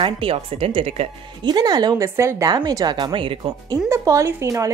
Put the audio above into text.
Anti accident இருக்கு. இதனால உங்க செல் டேமேஜ் ஆகாம இருக்கும். இந்த பாலிஃபீனால்.